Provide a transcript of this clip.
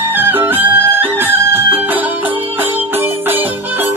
(no speech)